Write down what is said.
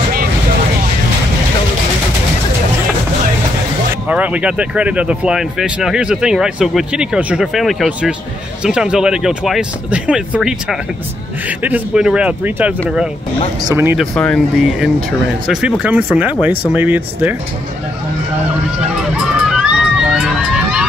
All right, we got that credit of the flying fish. Now here's the thing, right? So with kiddie coasters or family coasters, sometimes they'll let it go twice. They went 3 times. They just went around 3 times in a row. So we need to find the entrance. There's people coming from that way, so maybe it's there.